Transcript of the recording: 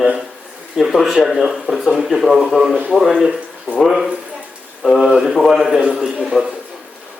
І втручання представників правоохоронних органів в лікувально-діагностичний процес.